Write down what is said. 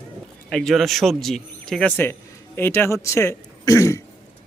এক জোড়া সবজি, ঠিক আছে। এটা হচ্ছে।